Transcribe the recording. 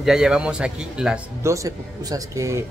Ya llevamos aquí las 12 pupusas que